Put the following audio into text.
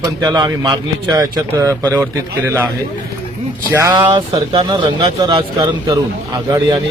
पण त्याला आम्ही मागणीच्या याच्यात परिवर्तित केलेलं आहे. ज्या सरकारनं रंगाचं राजकारण करून आघाडी आणि